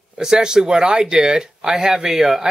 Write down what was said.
Essentially what I did, I have a